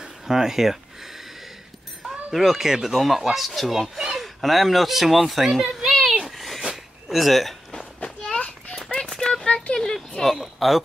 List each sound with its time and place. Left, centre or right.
0.0 s a sound: centre
2.0 s speech: centre
6.2 s cat: centre
7.1 s speech: centre
7.7 s children playing: centre
8.4 s children playing: left
9.1 s a sound: centre